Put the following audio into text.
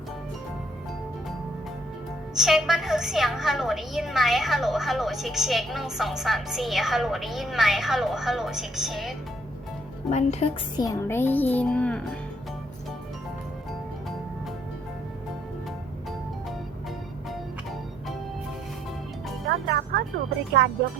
เช็คบันทึกเสียง ฮัลโหลได้ยินไหมฮัลโหล ฮัลโหล เช็คเช็ค1 2 3 4ฮัลโหลได้ยินไหมฮัลโหล ฮัลโหล เช็คเช็ค บันทึกเสียงได้ยิน ต้อนรับเข้าสู่บริการยก